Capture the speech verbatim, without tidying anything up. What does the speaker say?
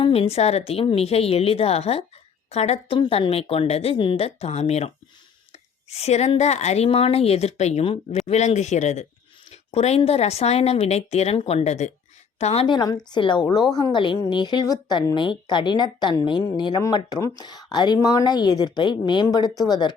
மின்சாரத்தையும் மிக எளிதாக கடத்தும் தன்மை கொண்டது இந்த தாமிரம். சிறந்த அரிமான எதிர்ப்பையும் விளங்குகிறது. குறைந்த இரசாயன வினைத்திறன் கொண்டது. தாமிரம் சில உலோகங்களின் நெகிழ்வுத்தன்மை, கடினத்தன்மை, நிறம் மற்றும் அரிமான எதிர்ப்பை மேம்படுத்துவதற்கு.